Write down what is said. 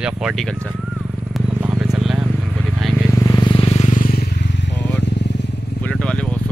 या हॉर्टिकल्चर। हम वहाँ पे चल रहे हैं, हम तुमको दिखाएंगे। और बुलेट वाले बहुत।